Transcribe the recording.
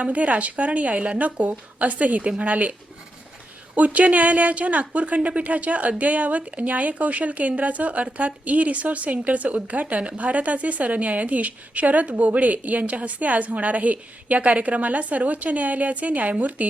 यामध्ये राजकारण यायला नको, असंही ते म्हणाले. उच्च न्यायालयाच्या नागपूर खंडपीठाच्या अद्ययावत न्यायकौशल केंद्राचं अर्थात ई रिसोर्स सेंटरचं उद्घाटन भारताचे सरन्यायाधीश शरद बोबडे यांच्या हस्ते आज होणार आहे. या कार्यक्रमाला सर्वोच्च न्यायालयाचे न्यायमूर्ती.